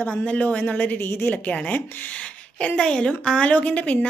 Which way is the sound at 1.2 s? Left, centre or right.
Left.